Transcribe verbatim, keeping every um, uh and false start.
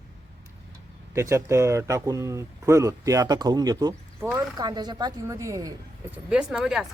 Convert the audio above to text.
त्याच्यात अं, टाकून ठेवलो, ते आता खाऊन घेतो. पण कांद्याच्या पातीमध्ये, याच्या बेसनामध्ये असं.